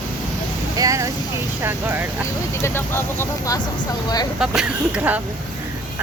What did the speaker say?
Ayan o, si Keisha, girl. Hindi ka na ako kapapasok sa work. Papa, grabe.